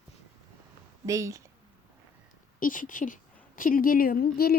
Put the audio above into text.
Değil. 2 kill. Kill geliyor mu? Geliyor.